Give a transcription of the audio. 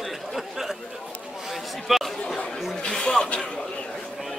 Ou une femme.